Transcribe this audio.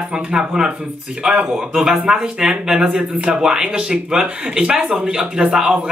Von knapp 150 Euro. So, was mache ich denn, wenn das jetzt ins Labor eingeschickt wird? Ich weiß auch nicht, ob die das da